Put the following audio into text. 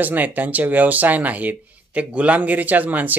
नाहीत, त्यांचे व्यवसाय नाहीत, ते गुलामगिरीच्याच मानसिक.